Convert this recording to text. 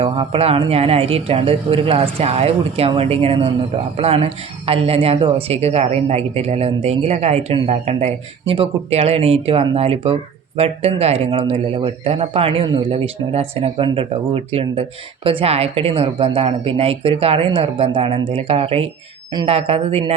അപ്പോഴാണ് ഞാൻ അരി ഇട്ടാണ്ട് ഒരു ഗ്ലാസ് ചായ കുടിക്കാൻ വേണ്ടി ഇങ്ങനെ നിന്നു കേട്ടോ. അപ്പോഴാണ് അല്ല ഞാൻ ദോശയ്ക്ക് കറി ഉണ്ടാക്കിയിട്ടില്ലല്ലോ, എന്തെങ്കിലുമൊക്കെ ആയിട്ട് ഉണ്ടാക്കണ്ടേ. ഇനിയിപ്പോൾ കുട്ടികൾ എണീറ്റ് വന്നാലിപ്പോൾ വെട്ടും കാര്യങ്ങളൊന്നുമില്ലല്ലോ. വെട്ട് പറഞ്ഞാൽ പണിയൊന്നുമില്ല. വിഷ്ണുവിന്റെ അച്ഛനൊക്കെ ഉണ്ട് കേട്ടോ, വീട്ടിലുണ്ട്. ഇപ്പോൾ ചായക്കടി നിർബന്ധമാണ്, പിന്നെ അതിക്കൊരു കറി നിർബന്ധമാണ്. എന്തെങ്കിലും കറി ഉണ്ടാക്കാതെ തിന്നാൻ.